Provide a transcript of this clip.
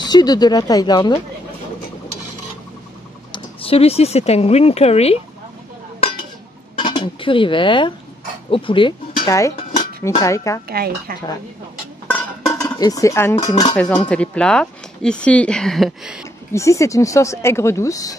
Sud de la Thaïlande. Celui-ci, c'est un green curry, un curry vert au poulet. Kai, Mikai, ka. Et c'est Anne qui nous présente les plats. Ici, c'est une sauce aigre douce.